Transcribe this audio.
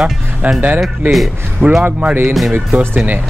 ನಾನು directly vlog ಮಾಡಿ ನಿಮಗೆ ತೋರಿಸ್ತೀನಿ.